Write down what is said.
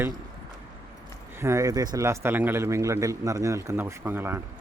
ഏകദേശം എല്ലാ സ്ഥലങ്ങളിലും ഇംഗ്ലണ്ടിൽ നിറഞ്ഞു നിൽക്കുന്ന പുഷ്പങ്ങളാണ്.